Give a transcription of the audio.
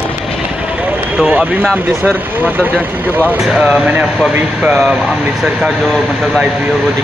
तो अभी मैं अमृतसर मतलब जंक्शन के बाहर, मैंने आपको अभी अमृतसर का जो मतलब लाइव व्यू है वो।